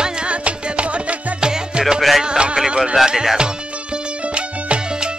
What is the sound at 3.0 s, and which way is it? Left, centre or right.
Speech, centre.